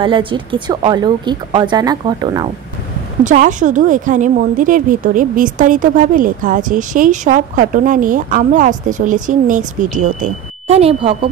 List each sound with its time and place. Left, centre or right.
0.0 s speech: centre
3.3 s speech: right